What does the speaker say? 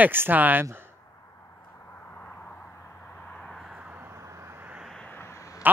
Next time.